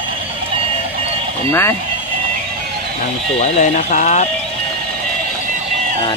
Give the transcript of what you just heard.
เห็นไหม ดังสวยเลยนะครับ